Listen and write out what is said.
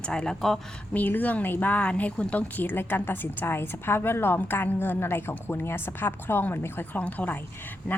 ใจแล้วก็มีเรื่องในบ้านให้คุณต้องคิดและการตัดสินใจ สภาพแวดล้อมการเงินอะไรของคุณเนี่ยสภาพคล่องมันไม่ค่อยคล่องเท่าไหร่นะ